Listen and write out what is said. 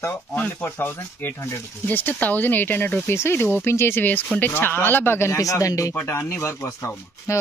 Only for 1800 rupees. Just 1800 rupees. ఇది open చేసి వేసుకుంటే చాలా బాగా అనిపిస్తుంది అండి. దుపట్టా అన్ని వర్క్ వస్తావు.